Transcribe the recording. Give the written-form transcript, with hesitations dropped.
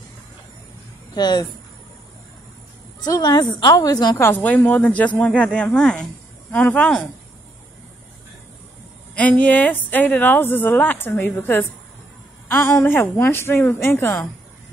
Because two lines is always going to cost way more than just one goddamn line on the phone. And yes, $80 is a lot to me because I only have one stream of income.